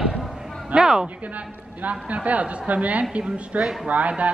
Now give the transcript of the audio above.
No. You're not going to fail. Just come in, keep them straight, ride that.